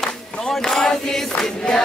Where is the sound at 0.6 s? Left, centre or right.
Centre.